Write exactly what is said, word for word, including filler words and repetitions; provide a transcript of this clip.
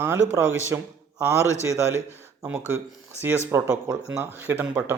നാല് പ്രാവശ്യം ആറ് ചെയ്താൽ നമുക്ക് C S protocol എന്ന ഹിഡൻ ബട്ടൺ.